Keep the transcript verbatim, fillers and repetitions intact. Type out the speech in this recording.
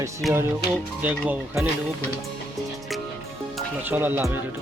စီရအိုဒေကောခါနေအိုပွေလာချလာလာပဲ။